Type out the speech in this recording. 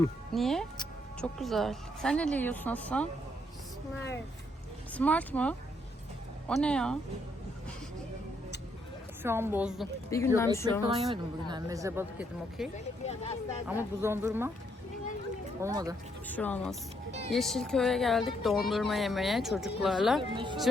Niye? Çok güzel. Sen ne yiyorsun Aslan? Smart. Smart mı? O ne ya? Şu an bozdum. Bir günden bir şey Ekmek falan olmaz. yemedim bugün. Yani meze balık yedim, okey. Ama bu dondurma olmadı. Bir şey olmaz. Yeşilköy'e geldik dondurma yemeye çocuklarla.